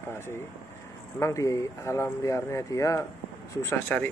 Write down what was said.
Sih. Memang di alam liarnya dia susah cari.